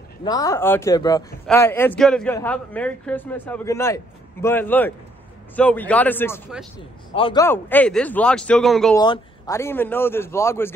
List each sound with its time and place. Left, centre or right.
0.2 s speech: centre
7.2 s a man's voice: left
7.4 s speech: centre
8.9 s speech: centre